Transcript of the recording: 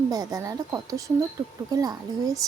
বেদানাটা কত সুন্দর টুকটুকে লাল হয়েছে।